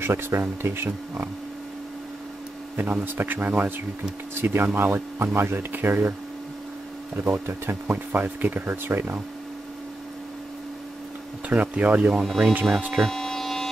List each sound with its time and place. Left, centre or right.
0.0 s speech: right
2.7 s speech: right
4.4 s speech: right
7.2 s speech: right
11.4 s speech: right
12.3 s speech: centre
12.9 s a sound: centre